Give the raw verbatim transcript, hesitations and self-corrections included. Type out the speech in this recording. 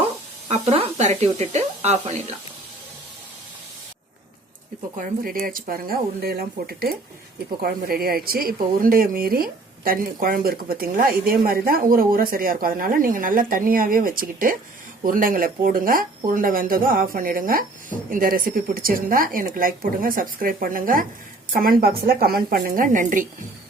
அப்புறம் பரட்டி விட்டுட்டு ஆஃப் பண்ணிடலாம். இப்போ குழம்பு ரெடி ஆயிடுச்சு பாருங்கள். உருண்டையெல்லாம் போட்டுட்டு இப்போ குழம்பு ரெடி ஆயிடுச்சு. இப்போ உருண்டையை மீறி தண்ணி குழம்பு இருக்குது பார்த்தீங்களா, இதே மாதிரி தான் ஊற ஊற சரியாக இருக்கும். அதனால் நீங்கள் நல்லா தண்ணியாகவே வச்சுக்கிட்டு உருண்டைங்களை போடுங்க. உருண்டை வெந்ததும் ஆஃப் பண்ணிவிடுங்க. இந்த ரெசிபி பிடிச்சிருந்தா எனக்கு லைக் போடுங்க, சப்ஸ்கிரைப் பண்ணுங்கள், கமெண்ட் பாக்ஸில் கமெண்ட் பண்ணுங்கள். நன்றி.